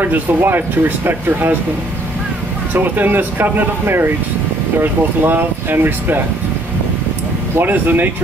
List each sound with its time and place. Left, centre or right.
0.0 s speech: right
2.7 s speech: right
7.5 s speech: right